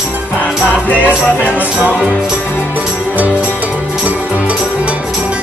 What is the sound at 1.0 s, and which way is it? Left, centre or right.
Music, right.